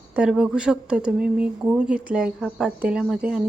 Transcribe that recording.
तर बघू शकता तुम्ही, मी गूळ घेतला एका पातेल्यामध्ये आणि.